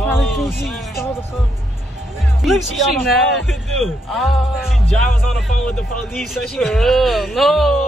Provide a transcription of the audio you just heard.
Probably thinks he stole the car. Look, she on the phone with dude. Oh. She drives on the phone with the police. So she For real. No.